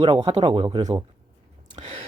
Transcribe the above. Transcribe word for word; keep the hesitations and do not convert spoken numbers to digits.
라고 하더라고요. 그래서.